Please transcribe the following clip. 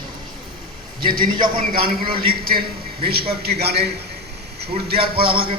যে তিনি যখন গানগুলো লিখতেন, বেশ কয়েকটি গানের সুর দেওয়ার পর আমাকে।